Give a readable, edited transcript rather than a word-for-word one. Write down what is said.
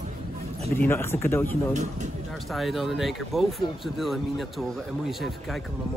Hebben die nou echt een cadeautje nodig? Daar sta je dan in één keer bovenop de Wilhelminatoren en moet je eens even kijken wat een